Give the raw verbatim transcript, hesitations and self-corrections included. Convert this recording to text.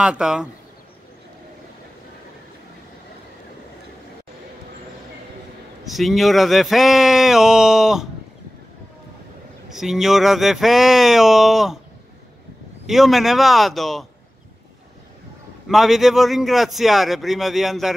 Signora De Feo, signora De Feo, io me ne vado, ma vi devo ringraziare prima di andare.